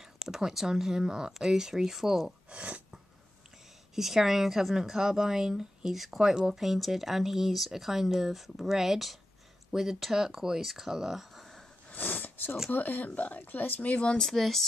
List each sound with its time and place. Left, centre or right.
0.0 s speech: centre
2.5 s a sound: right
3.9 s speech: centre
11.9 s a sound: left
12.7 s speech: left
14.2 s speech: centre